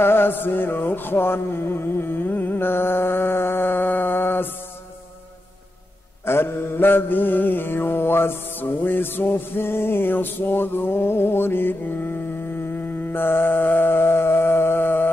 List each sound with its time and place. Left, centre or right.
0.0 s mantra: left
6.2 s mantra: left